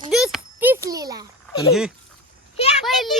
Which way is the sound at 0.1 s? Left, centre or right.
Centre.